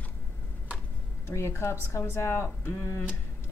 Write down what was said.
Three of Cups comes out.